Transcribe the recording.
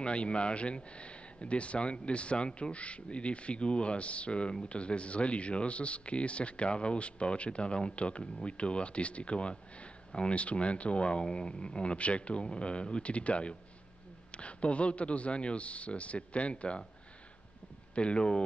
Uma imagem de santos e de figuras muitas vezes religiosas que cercava os potes e dava um toque muito artístico a um instrumento ou a um objeto utilitário. Por volta dos anos 70, pelo